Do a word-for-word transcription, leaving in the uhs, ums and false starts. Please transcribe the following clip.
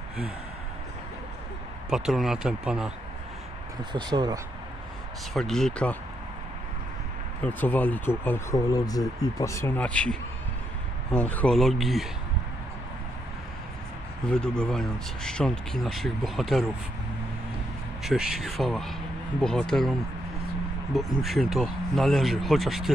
Patronatem pana profesora Szwagrzyka pracowali tu archeolodzy i pasjonaci archeologii, wydobywając szczątki naszych bohaterów. Cześć i chwała bohaterom, bo im się to należy, chociaż tyle.